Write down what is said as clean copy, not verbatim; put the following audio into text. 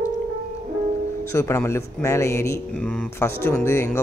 so இப்போ நம்ம lift மேலே ஏறி ஃபஸ்ட்டு வந்து எங்கே